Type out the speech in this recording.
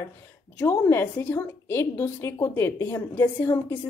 जो मैसेज हम एक दूसरे को देते हैं, जैसे हम किसी